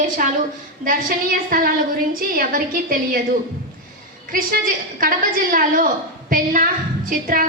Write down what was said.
ప్రదేశాలు, దర్శనీయ స్థలాల గురించి ఎవరికీ తెలియదు. కడప జిల్లాలో పెన్నా, చిత్రా.